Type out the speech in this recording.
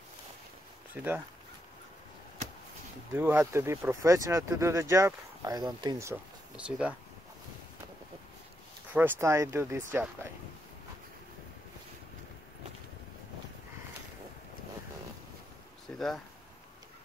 See that? Do you have to be professional to do the job? I don't think so. You see that? First time I do this job, guys. See that?